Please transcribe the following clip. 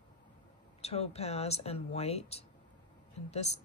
topaz and white. And this